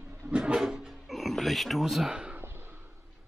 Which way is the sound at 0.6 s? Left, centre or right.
Centre.